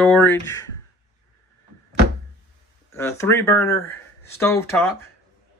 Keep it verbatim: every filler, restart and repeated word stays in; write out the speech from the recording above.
Storage, a three burner stove top.